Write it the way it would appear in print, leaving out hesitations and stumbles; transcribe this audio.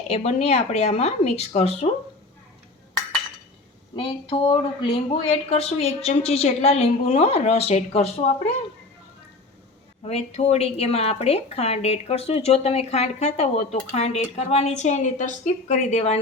એ બંને આપણે આમાં મિક્સ કરશું ને થોડુંક લીંબુ એડ કરશું. 1 ચમચી જેટલા લીંબુનો રસ એડ કરશું આપણે. હવે થોડીક એમાં આપણે ખાંડ એડ કરશું. જો તમે ખાંડ ખાતા હો તો ખાંડ એડ કરવાની છે, નહીં તો સ્કીપ કરી દેવાની.